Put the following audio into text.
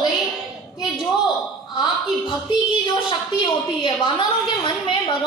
गई कि जो आपकी भक्ति की जो शक्ति होती है, वानरों के मन में।